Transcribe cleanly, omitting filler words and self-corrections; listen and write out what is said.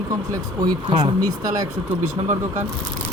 Complex Ohid fashion, নিচতলা 124 নম্বর দোকান।